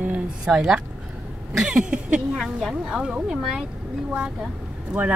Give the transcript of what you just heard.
Xoài lắc. Chị Hằng dẫn ở rủ ngày mai đi qua kìa. Qua.